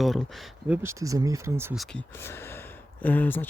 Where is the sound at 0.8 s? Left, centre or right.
Centre.